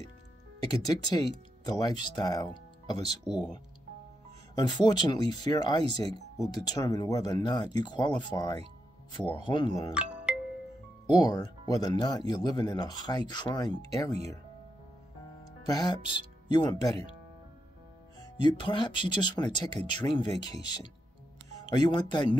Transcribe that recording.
It could dictate the lifestyle of us all. Unfortunately, Fair Isaac will determine whether or not you qualify for a home loan or whether or not you're living in a high crime area. Perhaps you want better. Perhaps you just want to take a dream vacation, or you want that